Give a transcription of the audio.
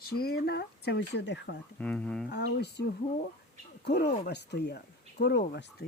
Чина, це ось сюди хата. Угу. А ось його корова стояла. Корова стояла.